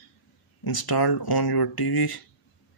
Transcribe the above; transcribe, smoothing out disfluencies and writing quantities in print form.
Installed on your TV.